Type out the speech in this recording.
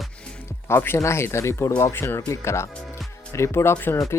Option आहे, तर report ऑप्शनवर क्लिक करा. रिपोर्ट ऑप्शनवर क्लिक.